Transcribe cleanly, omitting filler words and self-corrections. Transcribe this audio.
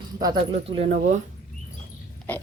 পাতাগুলো তুলে নেবো।